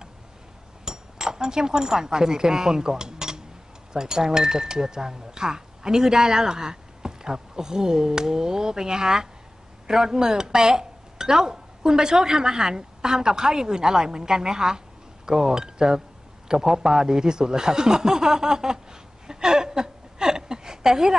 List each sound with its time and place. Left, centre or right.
0.8 s speech: right